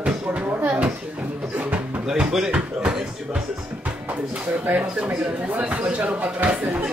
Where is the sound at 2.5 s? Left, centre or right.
Centre.